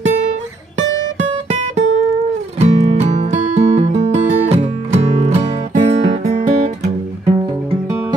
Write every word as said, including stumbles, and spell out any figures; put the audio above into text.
(no speech)